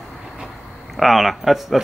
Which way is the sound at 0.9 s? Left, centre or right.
Centre.